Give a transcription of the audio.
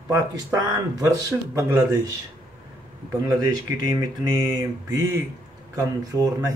Pakistan versus Bangladesh. Bangladesh की team इतनी भी कमज़ोर नहीं।